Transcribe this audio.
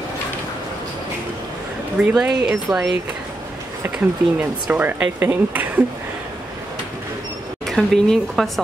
Relay is like a convenience store, I think. Convenient croissant.